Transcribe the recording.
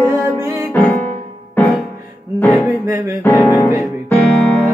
Merry Christmas. Merry, Merry, Merry, Merry Christmas.